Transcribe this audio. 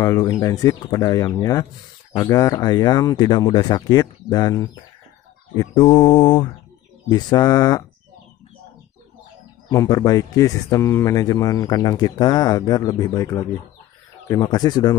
Terlalu intensif kepada ayamnya agar ayam tidak mudah sakit dan itu bisa memperbaiki sistem manajemen kandang kita agar lebih baik lagi. Terima kasih sudah.